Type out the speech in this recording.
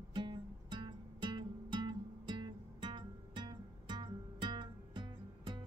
(no speech)